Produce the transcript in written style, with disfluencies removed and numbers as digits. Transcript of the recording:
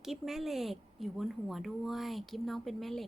กิ๊บแม่เหล็กอยู่บนหัวด้วย กิ๊บน้องเป็นแม่เหล็ก